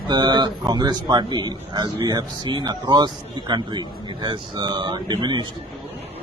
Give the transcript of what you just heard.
The Congress party, as we have seen across the country, it has diminished.